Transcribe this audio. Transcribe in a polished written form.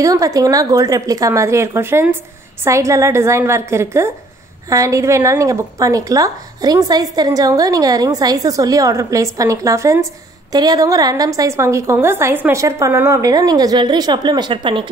இதுவும் பார்த்தீங்கன்னா gold replica மாதிரி இருக்கும் ஃப்ரெண்ட்ஸ். சைட்லலாம் டிசைன் ஒர்க் இருக்குது. அண்ட் இது வேணாலும் நீங்கள் புக் பண்ணிக்கலாம். ரிங் சைஸ் தெரிஞ்சவங்க நீங்கள் ரிங் சைஸை சொல்லி ஆர்டர் ப்ளேஸ் பண்ணிக்கலாம் ஃப்ரெண்ட்ஸ். தெரியாதவங்க ரேண்டம் சைஸ் வாங்கிக்கோங்க. சைஸ் மெஷர் பண்ணணும் அப்படின்னா நீங்கள் ஜுவல்லரி ஷாப்பில் மெஷர் பண்ணிக்கலாம்.